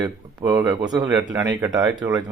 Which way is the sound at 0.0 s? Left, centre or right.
Centre.